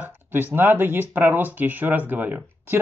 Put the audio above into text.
То есть надо есть проростки, еще раз говорю.